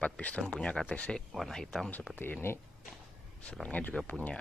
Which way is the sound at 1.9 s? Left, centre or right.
Left.